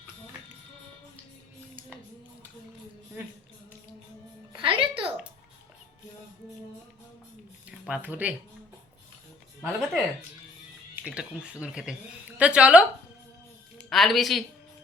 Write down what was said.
ভালো তো। পাথরে ভালো খেতে, কেকটা খুব সুন্দর খেতে। তো চলো আর বেশি।